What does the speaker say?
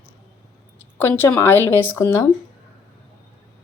కొంచెం ఆయిల్ వేసుకుందాం.